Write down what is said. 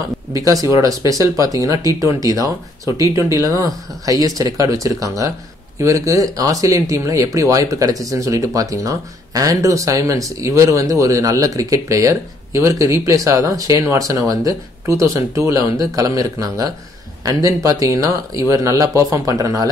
Because இவரோட special பார்த்தீங்கன்னா T20 தான். ஸோ T20ல தான் ஹையஸ்ட் ரெக்கார்டு வச்சுருக்காங்க. இவருக்கு ஆஸ்திரேலியன் டீமில் எப்படி வாய்ப்பு கிடைச்சிச்சுன்னு சொல்லிட்டு பார்த்தீங்கன்னா, ஆண்ட்ரூ சைமன்ஸ் இவர் வந்து ஒரு நல்ல கிரிக்கெட் பிளேயர். இவருக்கு ரீப்ளேஸாக தான் ஷேன் வாட்சனை வந்து 2002ல் வந்து களமிறக்குனாங்க. அண்ட் then பார்த்தீங்கன்னா இவர் நல்லா பெர்ஃபார்ம் பண்ணுறனால.